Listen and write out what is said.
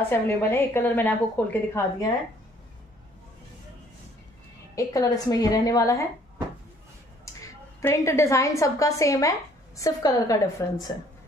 से अवेलेबल है। एक कलर मैंने आपको खोल के दिखा दिया है, एक कलर इसमें ये रहने वाला है। प्रिंट डिजाइन सबका सेम है, सिर्फ कलर का डिफरेंस है।